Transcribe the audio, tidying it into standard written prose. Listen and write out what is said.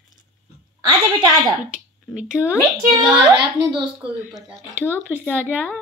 आजा बेटा आजा। मिठू मिठू बुला रहा है अपने दोस्त को भी ऊपर जाकर। मिठू फिर से आजा।